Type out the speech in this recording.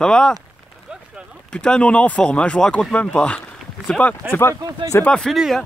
Ça va? Putain, nous on est en forme, hein, je vous raconte même pas. C'est pas fini, hein.